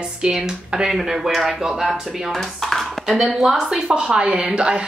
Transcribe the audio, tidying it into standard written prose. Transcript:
Skin. I don't even know where I got that, to be honest. And then lastly for high end, I